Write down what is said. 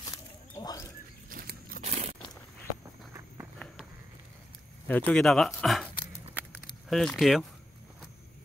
이쪽에다가 살려줄게요.